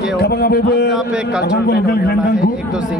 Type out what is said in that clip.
Kébang abu bí agom ko lugel gílenkangku. एक दो।